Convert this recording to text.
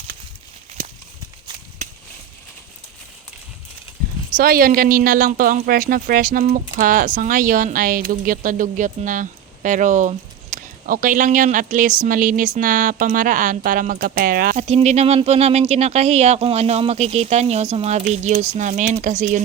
So ayun, kanina lang to ang fresh na fresh na mukha. Sa ngayon ay dugyot na dugyot na. Pero okay lang yon, at least malinis na pamaraan para magkapera. At hindi naman po namin kinakahiya kung ano ang makikita nyo sa mga videos namin kasi yun.